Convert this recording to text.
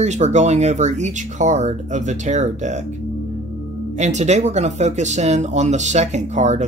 We're going over each card of the tarot deck. And today we're going to focus in on the second card of